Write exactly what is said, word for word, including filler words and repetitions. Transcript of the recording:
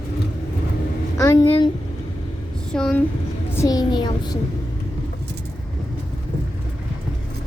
Annem son şeyini yapsın.